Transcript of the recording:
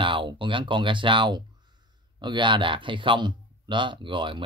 Nào, con rắn con ra sao, nó ra đạt hay không đó. Rồi.